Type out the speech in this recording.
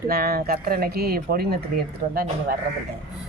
நான் கத்துற அன்னைக்கு பொடி நெத்திலி எடுத்துகிட்டு வந்தால் நீங்கள் வர்றதில்லை.